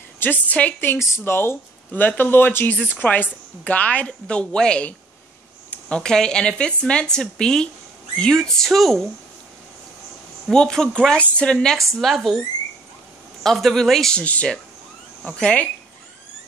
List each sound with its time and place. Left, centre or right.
0.2 s a woman's voice: left
0.9 s speech: left
1.9 s a woman's voice: left; by 9.1 s centre
10.5 s speech: centre
13.4 s speech: centre
14.1 s a woman's voice: left